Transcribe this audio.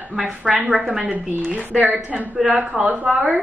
My friend recommended these. They're tempura cauliflower.